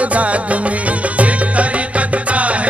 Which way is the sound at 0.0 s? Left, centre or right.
Right.